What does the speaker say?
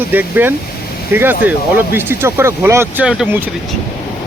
দেখবেন, ঠিক আছে? হলো বৃষ্টির চক্করে ঘোলা হচ্ছে, আমি একটু মুছে দিচ্ছি।